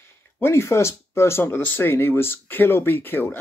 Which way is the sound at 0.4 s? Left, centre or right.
Left.